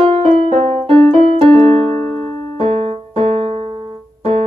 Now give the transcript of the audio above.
(no speech)